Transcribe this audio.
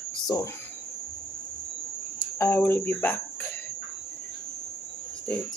So I will be back. Stay tuned.